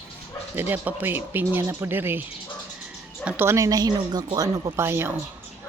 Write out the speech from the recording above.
Dadi pa po pinya na po dire. Ato anay nahinog nga ko ano papaya oh.